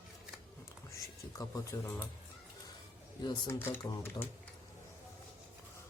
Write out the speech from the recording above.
Şu şekilde kapatıyorum ben. Vidasını takın buradan.